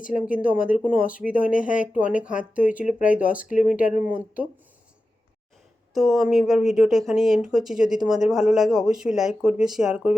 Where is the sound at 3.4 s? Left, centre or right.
Left.